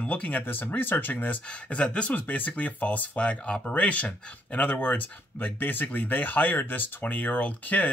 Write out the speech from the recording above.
Looking at this and researching this is that this was basically a false flag operation. In other words, like basically they hired this 20-year-old kid.